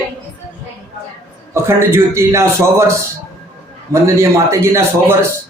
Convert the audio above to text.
અખંડ જ્યોતિના 100 વર્ષ, વંદનીય માતાજીના 100 વર્ષ.